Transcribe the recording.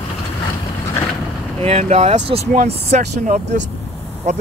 And that's just one section of this.